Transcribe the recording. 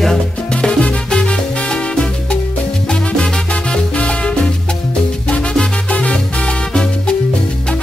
(no speech)